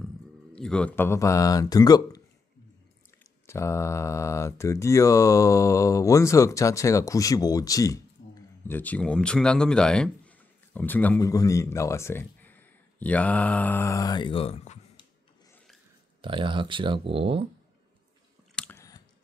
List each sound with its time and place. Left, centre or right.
0.5 s speech: centre
3.4 s speech: centre; by 15.0 s left
16.2 s speech: right
18.5 s drip: centre